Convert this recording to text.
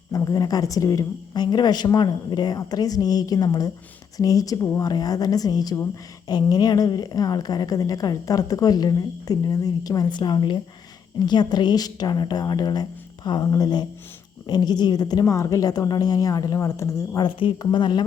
നമുക്കിങ്ങനെ കരച്ചിൽ വരും. ഭയങ്കര വിഷമമാണ്. ഇവരെ അത്രയും സ്നേഹിക്കും, നമ്മൾ സ്നേഹിച്ച് പോവും, അറിയാതെ തന്നെ സ്നേഹിച്ച് പോവും. എങ്ങനെയാണ് ഇവർ ആൾക്കാരൊക്കെ ഇതിന്റെ കഴുത്തറുത്ത് കൊല്ലണത് തിന്നണത് എനിക്ക് മനസ്സിലാവണില്ല. എനിക്ക് അത്രയും ഇഷ്ടമാണ് കേട്ടോ ആടുകളെ, പാവങ്ങളല്ലേ. എനിക്ക് ജീവിതത്തിന് മാർഗ്ഗമില്ലാത്തതുകൊണ്ടാണ് ഞാൻ ഈ ആടിനെ വളർത്തുന്നത്. വളർത്തി വിൽക്കുമ്പോൾ നല്ല.